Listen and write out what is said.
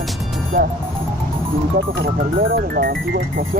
Está Sindicato Ferrocarrilero de la antigua estación.